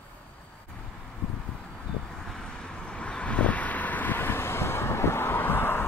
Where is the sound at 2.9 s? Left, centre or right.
Centre.